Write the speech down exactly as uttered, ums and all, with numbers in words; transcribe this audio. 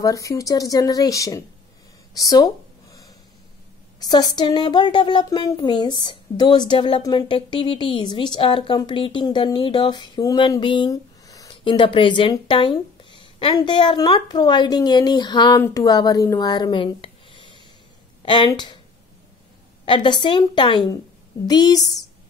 Future generation. So, sustainable development means those development activities which are completing the need of human being in the present time and they are not providing any harm to our environment, and at the same time these